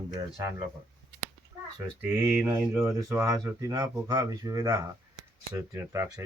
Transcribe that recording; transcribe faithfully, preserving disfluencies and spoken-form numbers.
શાન લખો. સ્વસ્તિ ન ઇન્દ્રવદ સ્વાહા, સ્વસ્તિ ન પુખા વિશ્વવેદાઃ, સ્વસ્તિ ન તાક્ષ.